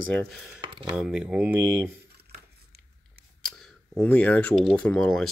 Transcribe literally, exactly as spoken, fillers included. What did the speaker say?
There. Um, the only only actual Wulfen model I